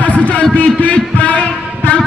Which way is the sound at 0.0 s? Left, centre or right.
Left.